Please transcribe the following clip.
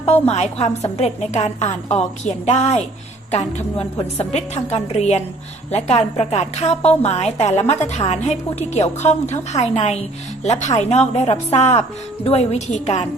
เป้าหมายความสำเร็จในการอ่านออกเขียนได้ การคำนวณผลสัมฤทธิ์ทางการเรียน และการประกาศค่าเป้าหมายแต่ละมาตรฐานให้ผู้ที่เกี่ยวข้องทั้งภายใน และภายนอกได้รับทราบ ด้วยวิธีการ